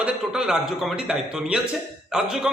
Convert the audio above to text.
আমাদের টোটাল রাজ্য কমিটি দায়িত্ব নিয়েছে। রাজ্য।